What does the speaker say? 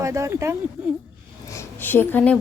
দাও একটা। সেখানে।